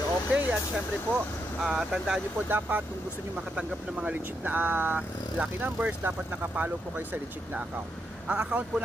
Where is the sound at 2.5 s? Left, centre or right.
Right.